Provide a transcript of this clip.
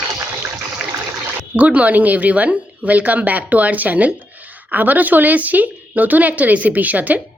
Good morning everyone, welcome back to our channel. আবারও চলে এসেছি নতুন একটা রেসিপির সাথে।